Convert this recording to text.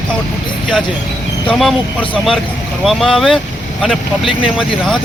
તૂટી ગયા છે, તમામ ઉપર સમારકામ કરવામાં આવે અને પબ્લિકને એમાંથી રાહત.